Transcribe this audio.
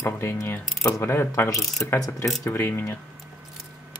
Управления, позволяют также засекать отрезки времени.